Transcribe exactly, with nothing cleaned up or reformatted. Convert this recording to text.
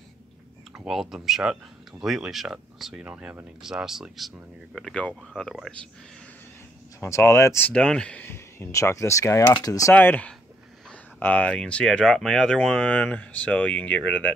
Weld them shut, completely shut, so you don't have any exhaust leaks, and then you're good to go otherwise. So once all that's done, you can chuck this guy off to the side. Uh, you can see I dropped my other one, so you can get rid of that.